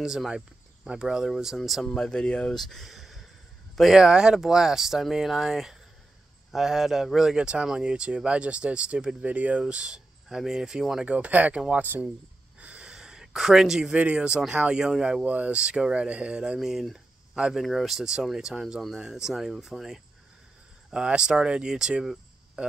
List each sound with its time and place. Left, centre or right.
0.0 s speech: centre
1.9 s speech: centre
2.5 s speech: centre
4.0 s speech: centre
11.1 s speech: right
12.5 s gasp: right
13.9 s speech: centre
15.2 s speech: right
16.5 s speech: centre